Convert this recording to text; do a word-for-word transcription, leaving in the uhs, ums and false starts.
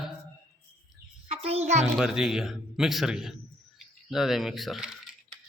आता ही गाडी. बरं, ते घ्या, मिक्सर घ्या. जाऊ द्या मिक्सर.